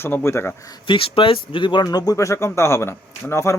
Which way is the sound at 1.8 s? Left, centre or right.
Left.